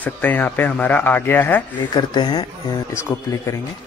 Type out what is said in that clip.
सकते हैं यहाँ पे हमारा आ गया है। प्ले करते हैं, इसको प्ले करेंगे।